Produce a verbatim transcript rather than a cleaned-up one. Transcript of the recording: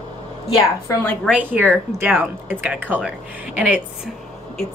Yeah, from like right here down, it's got color. And it's, it's